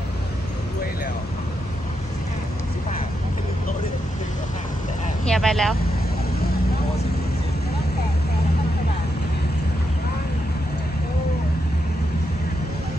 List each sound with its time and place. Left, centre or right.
5.3 s speech: centre